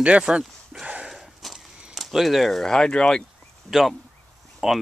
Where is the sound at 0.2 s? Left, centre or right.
Centre.